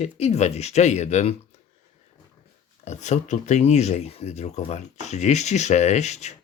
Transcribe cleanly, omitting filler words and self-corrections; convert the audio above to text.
I 21. A co tutaj niżej wydrukowali? 36.